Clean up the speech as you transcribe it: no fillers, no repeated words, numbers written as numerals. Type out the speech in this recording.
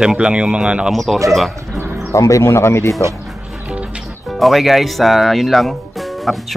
Semplang yung mga nakamotor, diba? Tambay muna kami dito. Okay guys, yun lang.